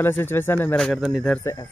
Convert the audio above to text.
वाला सिचुएशन है, मेरा गर्दन इधर से।